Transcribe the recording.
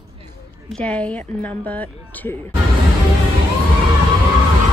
Day number 2.